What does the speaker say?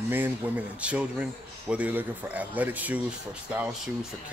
Men, women, and children. Whether you're looking for athletic shoes, for style shoes, for